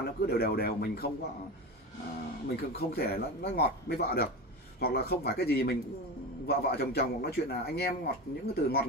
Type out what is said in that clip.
Nó cứ đều đều đều, mình không có, mình không thể nói ngọt với vợ được, hoặc là không phải cái gì mình cũng vợ vợ chồng chồng, hoặc nói chuyện là anh em ngọt, những cái từ ngọt.